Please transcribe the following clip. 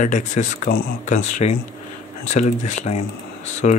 Z-axis constraint and select this line. So